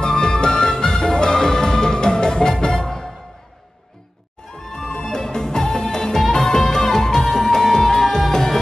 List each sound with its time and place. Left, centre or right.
0.0 s music: left
4.6 s music: centre